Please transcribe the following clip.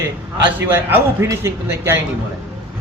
આ સિવાય આવું ફિનિશિંગ તમને ક્યાંય નહીં મળે.